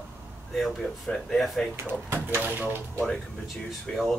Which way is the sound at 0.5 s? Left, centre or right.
Centre.